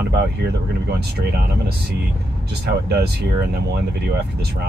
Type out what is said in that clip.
Roundabout here that we're going to be going straight on. I'm going to see just how it does here, and then we'll end the video after this round.